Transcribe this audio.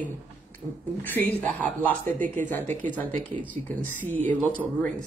In trees that have lasted decades and decades and decades, you can see a lot of rings.